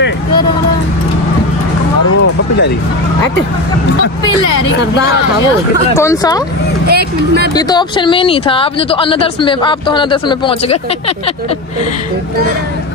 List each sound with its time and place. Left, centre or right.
5.9 s speech: centre
6.9 s speech: right
7.5 s speech: centre